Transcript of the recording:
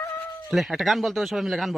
লে, একটা গান বলতে হবে, সবাই মিলে গান বল।